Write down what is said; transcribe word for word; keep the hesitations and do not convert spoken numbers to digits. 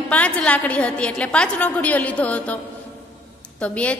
પાંચ લાકડી હતી એટલે પાંચનો ઘડિયો લીધો હતો. તો બે.